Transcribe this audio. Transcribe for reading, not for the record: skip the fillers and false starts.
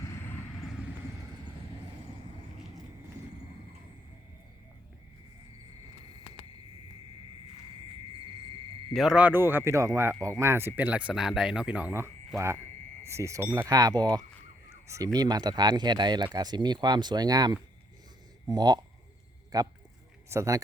เดี๋ยวรอดูครับพี่น้องว่าออกมาสิเป็นลักษณะใดเนาะพี่น้องเนาะว่า สิสมราคาบอ สิมีมาตรฐานแค่ใดแล้วก็สิมีความสวยงาม เหมาะ กับ สถาน